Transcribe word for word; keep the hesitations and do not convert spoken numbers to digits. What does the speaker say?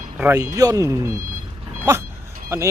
ไรยน มา วันนี้